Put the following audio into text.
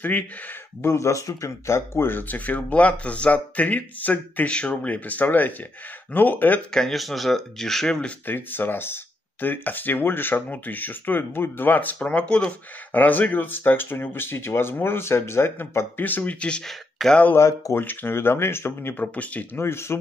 3 был доступен такой же циферблат за 30 тысяч рублей. Представляете? Ну, это, конечно же, дешевле в 30 раз. А всего лишь 1000 стоит. Будет 20 промокодов разыгрываться, так что не упустите возможность. Обязательно подписывайтесь, колокольчик на уведомления, чтобы не пропустить. Ну и в субботу.